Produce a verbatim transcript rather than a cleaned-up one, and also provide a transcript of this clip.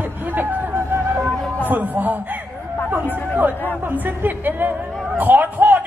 พี่เป็น เฟื่องฟ้า ผมฉันขอโทษผมฉันผิดไปแล้ว ขอโทษ